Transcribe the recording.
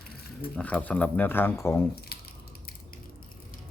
นะครับสำหรับแนวทางของ